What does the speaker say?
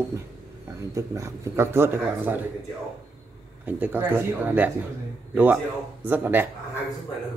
Hình thức là các thớt đấy các bạn ra đây. Hình thức các thớt rất là đẹp này, đúng không ạ? Rất là đẹp.